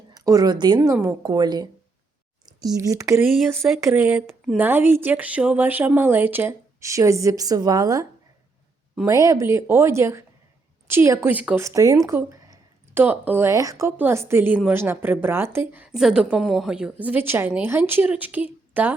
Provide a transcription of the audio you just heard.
у родинному колі. І відкрию секрет, навіть якщо ваша малеча щось зіпсувала, меблі, одяг чи якусь кофтинку, то легко пластилін можна прибрати за допомогою звичайної ганчірочки та